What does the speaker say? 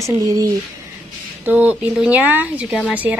Sendiri. Tuh pintunya juga masih.